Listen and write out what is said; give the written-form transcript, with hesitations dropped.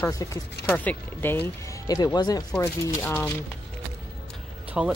Perfect, perfect day. If it wasn't for the toilet